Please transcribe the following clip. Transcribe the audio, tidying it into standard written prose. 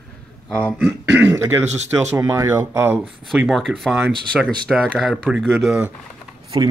Again, this is still some of my flea market finds. Second stack, I had a pretty good flea